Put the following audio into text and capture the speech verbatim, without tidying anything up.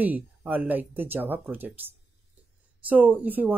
Are like the Java projects. So if you want